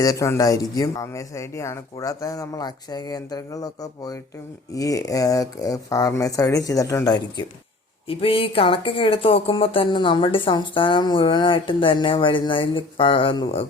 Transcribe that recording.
ചെയ്തിട്ടുണ്ടായിരിക്കും. Farmers ID ആണ്. കൂടാതെ തന്നെ നമ്മൾ അക്ഷയ കേന്ദ്രങ്ങളിലൊക്കെ പോയിട്ടും ഈ ഫാർമേഴ്സ് ID ചെയ്തിട്ടുണ്ടായിരിക്കും. ഇപ്പോൾ ഈ കണക്കൊക്കെ എടുത്ത് നോക്കുമ്പോൾ തന്നെ നമ്മുടെ സംസ്ഥാനം മുഴുവനായിട്ടും തന്നെ വരുന്നതിൽ.